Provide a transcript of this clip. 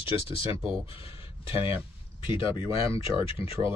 It's just a simple 10 amp PWM charge controller.